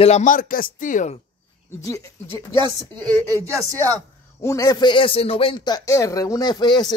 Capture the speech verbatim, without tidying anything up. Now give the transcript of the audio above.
De la marca Stihl, ya, ya, ya sea un F S noventa R, un F S.